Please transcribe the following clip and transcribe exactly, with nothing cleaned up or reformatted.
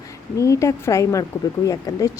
ನೀಟಾಗಿ ಫ್ರೈ ಮಾಡ್ಕೋಬೇಕು, ಯಾಕಂದರೆ.